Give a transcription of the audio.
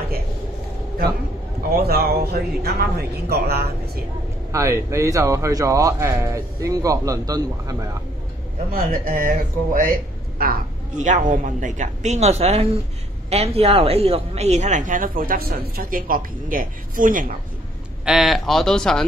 嘅。咁我就啱啱去完英國啦，係咪先？係，你就去咗英國倫敦係咪啊？咁啊各位嗱，而家我問你㗎，邊個想 MTR A265 A270 Channel Production 出英國片嘅，歡迎留言。我都想。